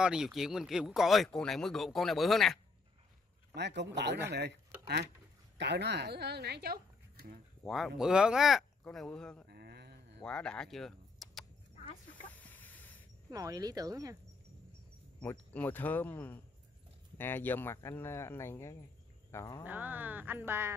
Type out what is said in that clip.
Nhiều chuyện bên kia coi ơi, con này mới gượng, con này bự hơn nè. Má cũng cỡ nó vậy hả? Cỡ nó à? Bự hơn nãy chút. Quá bự hơn á, con này bự hơn. Quá đã chưa? Mồi lý tưởng ha. Mùi thơm. Nè, dòm mặt anh này cái. Đó. Đó, anh ba.